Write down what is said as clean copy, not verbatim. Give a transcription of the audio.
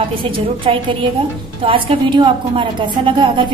आप इसे जरूर ट्राई करिएगा। तो आज का वीडियो आपको हमारा कैसा लगा? अगर